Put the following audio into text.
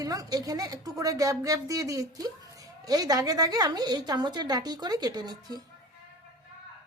দিলাম, এখানে একটু করে গ্যাপ গ্যাপ দিয়ে দিয়েছি। এই দাগে দাগে আমি এই চামচের ডাঁটি করে কেটে নিচ্ছি।